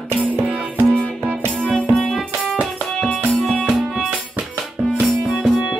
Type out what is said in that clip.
(no speech)